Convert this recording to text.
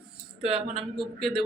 তো এখন আমি গপুকে দেবো।